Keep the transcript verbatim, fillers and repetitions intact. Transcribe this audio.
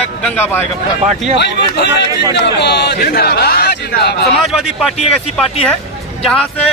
Ganga बहाएगा। Party Samajwadi party एक ऐसी party है जहां से।